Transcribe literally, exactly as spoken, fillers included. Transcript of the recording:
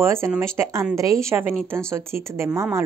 Se numește Andrei și a venit însoțit de mama.